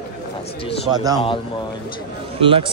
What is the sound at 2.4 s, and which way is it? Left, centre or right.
Speech, centre.